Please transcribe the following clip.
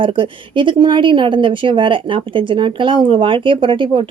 இருக்குது. இதுக்கு முன்னாடி நடந்த விஷயம் வேற. 45 நாட்களாக அவங்க வாழ்க்கையை புரட்டி போட்டு.